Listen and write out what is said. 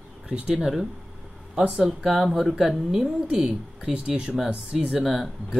ख्रिस्टियनहरू असल कामहरूका निम्ति ख्रिस्ट येशूमा सृजना।